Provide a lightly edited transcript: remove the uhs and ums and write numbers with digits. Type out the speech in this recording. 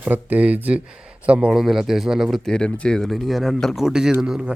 പ്രത്യേകിച്ച് സംഭവങ്ങളൊന്നുമില്ല. അത്യാവശ്യം നല്ല വൃത്തിയായിട്ട് തന്നെ ചെയ്തിട്ടുണ്ട്. ഇനി ഞാൻ അണ്ടർ കോട്ട് ചെയ്തിട്ടുണ്ട്.